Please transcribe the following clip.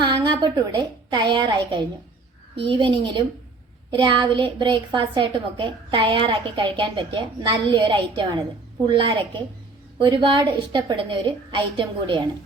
മാങ്ങാപ്പുട്ട് ഇവിടെ തയ്യാറായി കഴിഞ്ഞു. ഈവനിങ്ങിലും രാവിലെ ബ്രേക്ക്ഫാസ്റ്റ് ആയിട്ടുമൊക്കെ തയ്യാറാക്കി കഴിക്കാൻ പറ്റിയ നല്ലൊരു ഐറ്റമാണിത്. പിള്ളേരൊക്കെ ഒരുപാട് ഇഷ്ടപ്പെടുന്ന ഒരു ഐറ്റം കൂടിയാണ്.